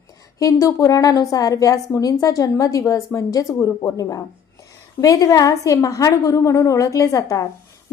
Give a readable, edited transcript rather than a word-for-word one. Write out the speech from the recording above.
हिंदू पुराणानुसार व्यास मुनींचा जन्मदिवस म्हणजेच गुरुपौर्णिमा. वेदव्यास हे महान गुरु म्हणून ओळखले जातात.